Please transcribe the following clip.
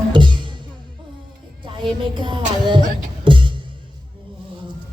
ใจไม่กล้าเลย